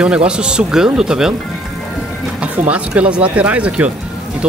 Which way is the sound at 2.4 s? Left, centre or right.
Centre.